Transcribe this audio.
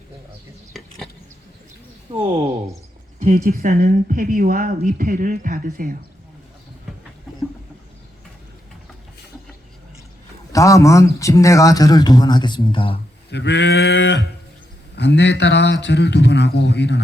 또 제집사는 폐비와 위패를 닫으세요. 다음은 집내가 절을 두 번 하겠습니다. 제배. 안내에 따라 절을 두 번 하고 일어나.